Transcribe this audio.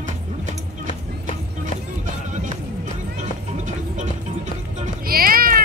Yeah.